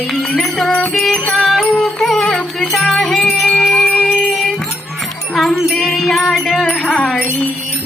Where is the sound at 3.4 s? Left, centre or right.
Left.